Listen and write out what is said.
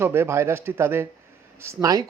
ভাইরাসটি তাদের স্নায়ু।